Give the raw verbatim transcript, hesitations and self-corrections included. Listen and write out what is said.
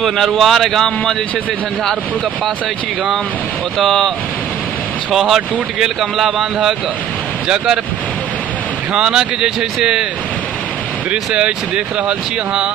नरुआर गाममे जे छै से झंझारपुरके पास अछि गाम, ओतऽ छहर टूटि गेल कमला बांधक, जकर भयानक जे छै से दृश्य अछि, देख रहल छी अहाँ।